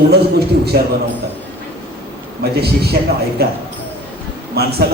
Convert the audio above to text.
दोनच गोष्टी हुशार बनवतात. माझ्या शिष्यांना ऐका, माणसाला.